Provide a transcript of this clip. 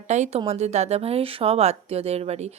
এটাই তোমাদের দাদাভাইয়ের সব আত্মীয়দের বাড়ি।